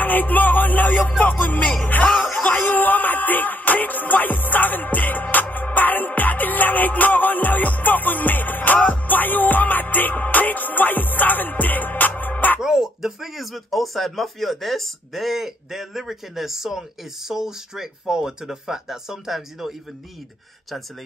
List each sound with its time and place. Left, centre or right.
0.0 s speech: left
1.9 s a sound: left
8.7 s music: left
12.5 s speech: centre